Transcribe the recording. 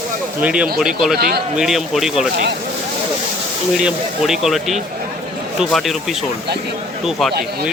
Medium పొడి quality, medium పొడి quality, medium పొడి quality, 240 rupees sold, 240.